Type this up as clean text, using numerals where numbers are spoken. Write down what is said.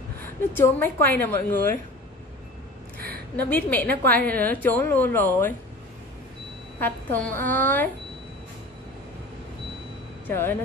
Nó trốn máy quay nè mọi người. Nó biết mẹ nó quay rồi nó trốn luôn rồi. Thạch Thùng ơi. Trời ơi, nó.